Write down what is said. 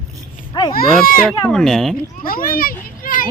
દર છે કોને?